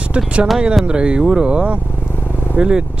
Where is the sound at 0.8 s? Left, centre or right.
Right.